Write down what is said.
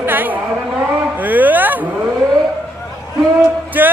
ไหน เออ เจ